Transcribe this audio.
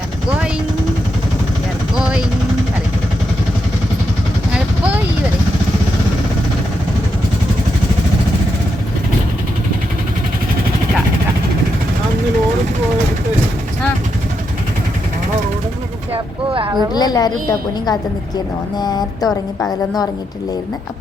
Going, we are going പറയും. ഞങ്ങൾ പോയി പറയും. അന്ന് ലോഡ് പോയിട്ട് ആ. വീട്ടിലെല്ലാവരും ഇട്ടപ്പുനിയും കാത്ത് നിൽക്കുകയായിരുന്നു. നേരത്തെ ഉറങ്ങി, പകലൊന്നും ഉറങ്ങിയിട്ടില്ലായിരുന്നു. അപ്പോൾ.